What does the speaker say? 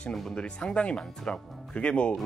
분들이 상당히 많더라고요. 그게 뭐